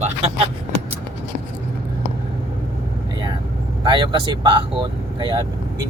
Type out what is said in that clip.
Ayan. Tayo kasi paahon, kaya.